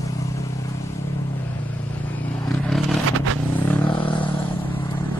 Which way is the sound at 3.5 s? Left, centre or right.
Centre.